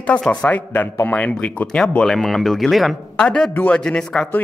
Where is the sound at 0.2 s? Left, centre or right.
Centre.